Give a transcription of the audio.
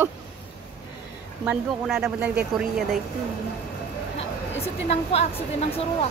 Mandu, kunada met lang di Korea daytoy. Isu ti nangkuak, isu ti nangsuruak.